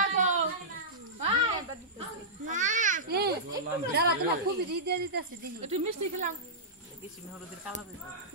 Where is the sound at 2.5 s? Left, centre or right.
Right.